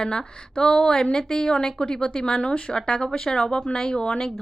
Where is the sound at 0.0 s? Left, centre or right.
Centre.